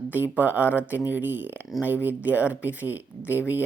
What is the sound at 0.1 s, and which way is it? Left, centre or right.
A man's voice, right.